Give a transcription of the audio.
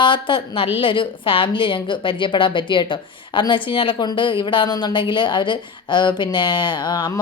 നല്ലൊരു ഫാമിലി ഞങ്ങൾക്ക് പരിചയപ്പെടാൻ പറ്റി കേട്ടോ. കാരണം വെച്ച് കഴിഞ്ഞാൽ കൊണ്ട് ഇവിടെ ആണെന്നുണ്ടെങ്കിൽ അവർ പിന്നെ അമ്മ.